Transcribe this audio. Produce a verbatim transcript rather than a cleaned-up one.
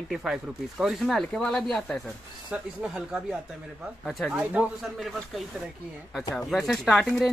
Ninety five rupees का। और इसमें हल्के वाला भी आता है सर? सर इसमें हल्का भी आता है मेरे पास। आइटम अच्छा जी, वो तो सर मेरे पास कई तरह की हैं। ये अच्छा, वैसे देखिए। Starting range.